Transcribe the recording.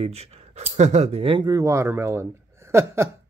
The angry watermelon.